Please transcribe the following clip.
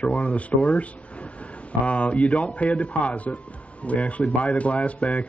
Or one of the stores. You don't pay a deposit. We actually buy the glass back.